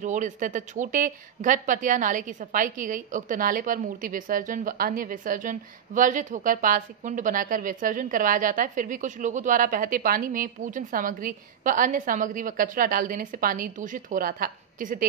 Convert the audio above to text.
Road स्थित छोटे घटपटिया नाले की सफाई की गई। उक्त नाले पर मूर्ति विसर्जन व अन्य विसर्जन वर्जित होकर पास ही कुंड बनाकर विसर्जन करवाया जाता है। फिर भी कुछ लोगों द्वारा बहते पानी में पूजन सामग्री व अन्य सामग्री व कचरा डाल देने से पानी दूषित हो रहा था, जिसे